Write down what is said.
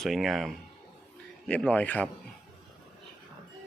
สวยงาม เรียบร้อยครับ